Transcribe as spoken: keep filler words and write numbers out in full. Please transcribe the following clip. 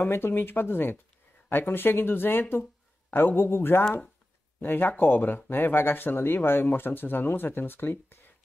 Aumenta o limite para duzentos. Aí quando chega em duzentos, aí o Google já, né, já cobra, né? Vai gastando ali, vai mostrando seus anúncios, vai tendo os cliques.